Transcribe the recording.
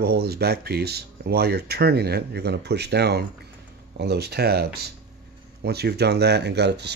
A hold of this back piece, and while you're turning it, you're going to push down on those tabs. Once you've done that and got it to